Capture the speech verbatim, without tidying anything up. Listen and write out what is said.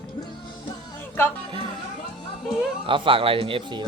ก็ เอาฝากอะไรถึง FC.